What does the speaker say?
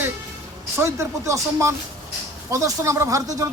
শহীদদের প্রতি অসম্মান প্রদর্শন আমরা ভারতীয় জনতা।